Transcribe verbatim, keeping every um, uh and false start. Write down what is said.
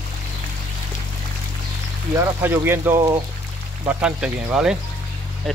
Y ahora está lloviendo bastante bien, ¿vale?